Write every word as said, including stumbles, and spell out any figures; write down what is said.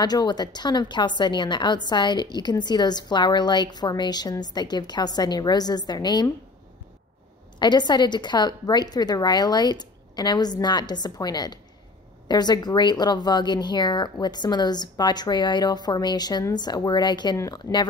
Nodule with a ton of chalcedony on the outside. You can see those flower-like formations that give chalcedony roses their name. I decided to cut right through the rhyolite, and I was not disappointed. There's a great little vug in here with some of those botryoidal formations, a word I can never